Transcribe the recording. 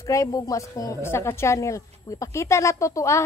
Subscribe ug mas kung isa ka channel. Ipakita na to ah.